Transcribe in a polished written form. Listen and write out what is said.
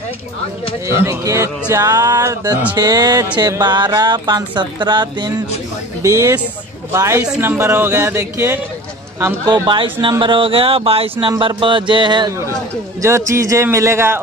ये देखिए 4 2 6 6 12 5 17 3 20 22 नंबर हो गया। देखिए हमको 22 नंबर हो गया। 22 नंबर पर जो है जो चीजें मिलेगा।